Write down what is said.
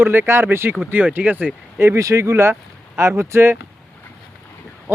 করলে কার বেশি ক্ষতি হয়, ঠিক আছে, এই বিষয়গুলা। আর হচ্ছে।